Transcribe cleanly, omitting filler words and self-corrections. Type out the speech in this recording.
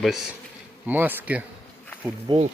Без маски, футбол.